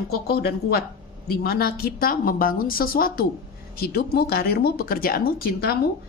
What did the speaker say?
Kokoh dan kuat, di mana kita membangun sesuatu. Hidupmu, karirmu, pekerjaanmu, cintamu.